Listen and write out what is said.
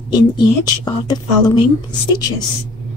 in each of the following stitches.